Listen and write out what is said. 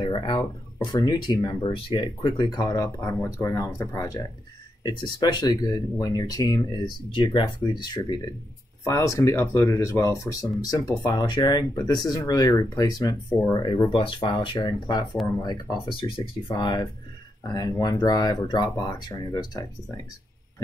They were out, or for new team members to get quickly caught up on what's going on with the project. It's especially good when your team is geographically distributed. Files can be uploaded as well for some simple file sharing, but this isn't really a replacement for a robust file sharing platform like Office 365 and OneDrive or Dropbox or any of those types of things.